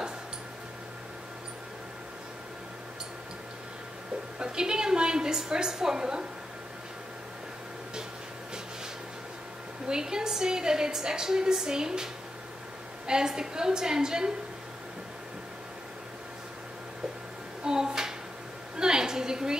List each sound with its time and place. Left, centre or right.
4.4 s a woman's voice: centre
9.8 s a woman's voice: centre
17.6 s a sound: centre